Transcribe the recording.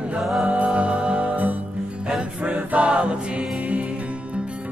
Love and frivolity.